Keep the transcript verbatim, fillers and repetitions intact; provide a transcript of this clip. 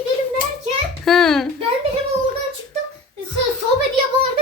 Gidelim derken Hı. ben de hemen oradan çıktım. So- Sobe diye bağırdım.